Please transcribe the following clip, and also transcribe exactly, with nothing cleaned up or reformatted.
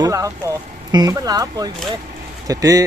Lapo? Hmm. Lapo iku eh? Jadi.